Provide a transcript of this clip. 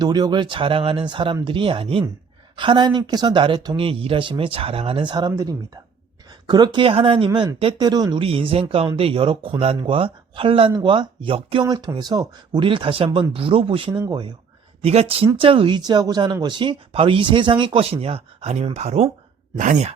노력을 자랑하는 사람들이 아닌 하나님께서 나를 통해 일하심을 자랑하는 사람들입니다. 그렇게 하나님은 때때로 우리 인생 가운데 여러 고난과 환난과 역경을 통해서 우리를 다시 한번 물어보시는 거예요. 네가 진짜 의지하고자 하는 것이 바로 이 세상의 것이냐, 아니면 바로 나냐.